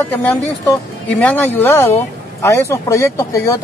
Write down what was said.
Que me han visto y me han ayudado a esos proyectos que yo he